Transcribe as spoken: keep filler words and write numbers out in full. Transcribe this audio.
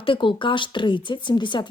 Артикул К тридцять, сімдесят.